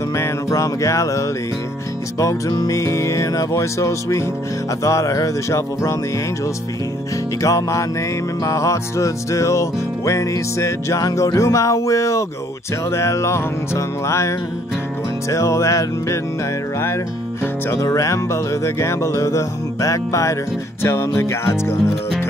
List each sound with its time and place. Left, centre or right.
0.1 s music: left
2.8 s music: left
7.4 s music: left
17.8 s music: left
20.8 s music: left